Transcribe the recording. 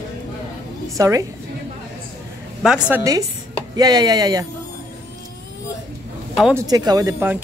Sorry? Box for this? Yeah. I want to take away the pancake.